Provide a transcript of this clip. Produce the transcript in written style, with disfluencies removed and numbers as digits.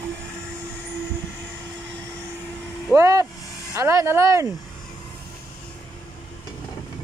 What? Alain, alain.